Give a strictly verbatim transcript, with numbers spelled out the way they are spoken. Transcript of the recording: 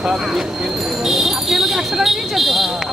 আপনি আমাকে একশো টাকা দিয়েছেন তো?